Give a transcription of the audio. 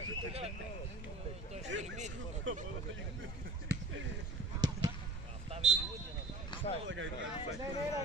Το Στερμίδη. Αυτά δικαιούνται να.